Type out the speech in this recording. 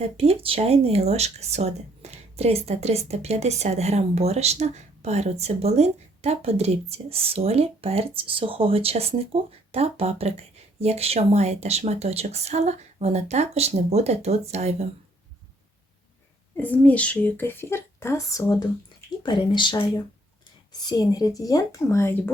Та пів чайної ложки соди, 300-350 г борошна, пару цибулин та по дрібці солі, перцю, сухого часнику та паприки. Якщо маєте шматочок сала, воно також не буде тут зайвим. Змішую кефір та соду і перемішаю. Всі інгредієнти мають бути.